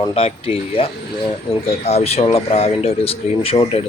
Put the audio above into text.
Contact ചെയ്യുക. നിങ്ങൾക്ക് ആവശ്യമുള്ള പ്രാവിന്റെ ഒരു സ്ക്രീൻഷോട്ട് എടുത്ത്.